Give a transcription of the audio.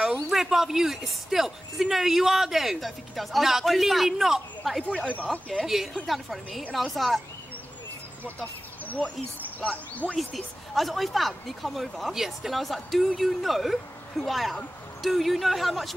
Rip off you still. Does he know who you are though? Don't think he does. I was No, like, "Oi, fam." clearly not. Like, he brought it over, yeah. Put it down in front of me, and I was like, what is this? I was like, oi fam. And he come over. Yes. And I was like, do you know who I am? Do you know how much